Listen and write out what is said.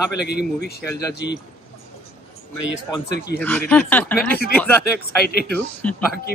यहाँ पे लगेगी मूवी। शैलजा जी ने ये स्पॉन्सर की है मेरे लिए, तो मैं इसलिए ज़्यादा एक्साइटेड हूँ। बाकी।